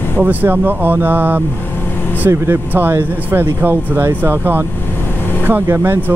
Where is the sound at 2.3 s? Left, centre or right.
Right.